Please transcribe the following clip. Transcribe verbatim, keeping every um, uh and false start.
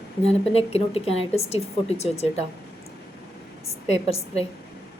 ഞാനിപ്പോൾ നെക്കിന് ഒട്ടിക്കാനായിട്ട് സ്റ്റിഫ് ഒട്ടിച്ച് വെച്ചിട്ടാ, പേപ്പർ സ്പ്രേ.